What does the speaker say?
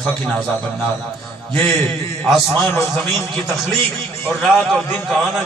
फकिना अज़ाबन्नार। ये आसमान और ज़मीन की तख्लीक और रात और दिन का आना।